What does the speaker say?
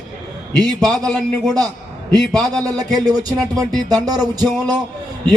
ఈ బాధలన్నీ కూడా ఈ బాధలకెళ్ళి వచ్చినటువంటి దండోర ఉద్యమంలో.